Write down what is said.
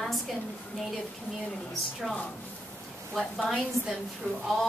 Alaskan Native communities strong, what binds them through all.